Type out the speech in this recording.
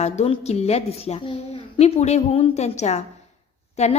दोन किल्ल्या दिसल्या. मी पुढे होऊन त्यांना.